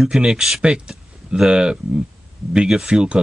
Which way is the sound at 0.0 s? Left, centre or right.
Centre.